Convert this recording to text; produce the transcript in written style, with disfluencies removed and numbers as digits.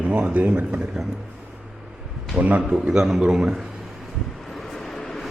அதே மாதிரி பண்ணியிருக்காங்க. 102 இதான் நம்ம ரூமு.